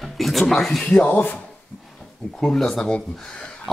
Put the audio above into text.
Hierzu mache ich hier auf und kurbel das nach unten.